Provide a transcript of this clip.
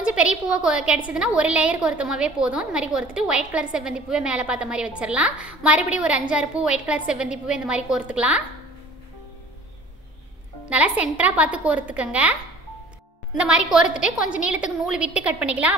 கொஞ்சம் பெரிய பூவாக கிடைச்சதுன்னா ஒரு லேயர் கோர்த்தமாவே போதும். இந்த மாதிரி கோர்த்துட்டு ஒயிட் கலர் செவ்வந்தி பூவே மேலே பார்த்த மாதிரி வச்சிடலாம். மறுபடியும் ஒரு 5-6 பூ ஒயிட் கலர் செவ்வந்தி பூவே இந்த மாதிரி கோர்த்துக்கலாம். நல்லா சென்டராக பார்த்து கோர்த்துக்கோங்க. இந்த மாதிரி கோர்த்துட்டு கொஞ்சம் நீளத்துக்கு நூல் விட்டு கட் பண்ணிக்கலாம்.